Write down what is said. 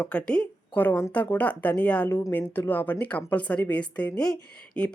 ఒకటి కొరవంతా కూడా ధనియాలు, మెంతులు అవన్నీ కంపల్సరీ వేస్తేనే ఈ.